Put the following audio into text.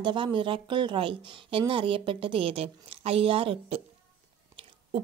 അഥവാ miracle rice എന്നറിയപ്പെട്ടത് ഏത്? IR 8.